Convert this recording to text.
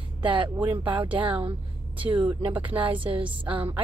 that wouldn't bow down to Nebuchadnezzar's